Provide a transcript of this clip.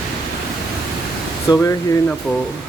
So we're here na po.